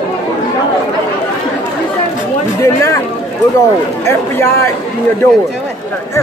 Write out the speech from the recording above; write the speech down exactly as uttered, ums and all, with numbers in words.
You did not. We're going F B I in your door.